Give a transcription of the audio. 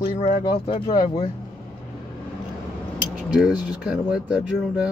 Clean rag off that driveway. What you do is you just kind of wipe that journal down.